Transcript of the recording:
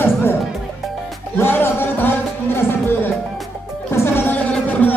असतं. यावर आधारित हा सुंदर असा प्रयोग आहे. तसं बघायला गेलं तर.